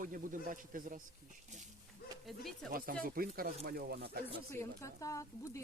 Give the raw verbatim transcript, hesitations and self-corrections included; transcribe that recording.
Сьогодні будемо бачити зразки ще. Е, Дивіться, ось У вас там це зупинка розмальована так красиво. да? зупинка, так, будинок.